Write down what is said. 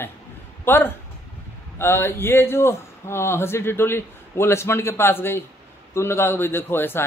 पर ये जो हंसी ठिठोली वो लक्ष्मण के पास गई, तो उन्होंने कहा भाई देखो ऐसा।